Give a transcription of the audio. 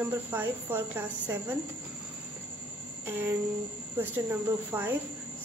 Number 5 for class 7th and question number 5.